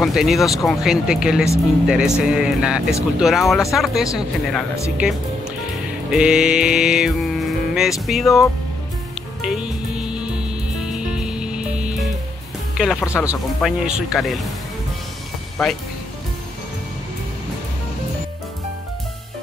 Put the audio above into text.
Contenidos con gente que les interese la escultura o las artes en general. Así que me despido y que la fuerza los acompañe. Yo soy Karel. Bye.